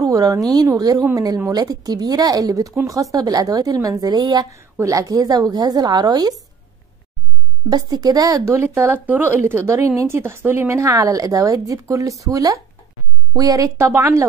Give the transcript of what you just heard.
ورنين وغيرهم من المولات الكبيرة اللي بتكون خاصة بالادوات المنزلية والأجهزة وجهاز العرايس. بس كده دول الثلاث طرق اللي تقدري ان انتي تحصلي منها على الأدوات دي بكل سهولة. ويا ريت طبعا لو.